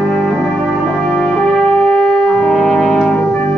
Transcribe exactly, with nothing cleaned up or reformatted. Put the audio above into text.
(no speech)